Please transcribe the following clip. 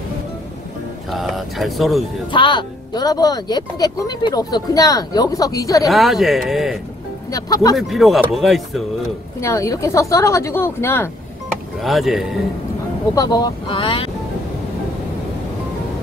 자, 잘 썰어주세요. 자, 여러분 예쁘게 꾸밀 필요 없어. 그냥 여기서 이 자리에 아재. 그냥 팍팍 꾸밀 필요가 뭐가 있어. 그냥 이렇게 해서 썰어가지고 그냥. 아재. 오빠 먹어. 아.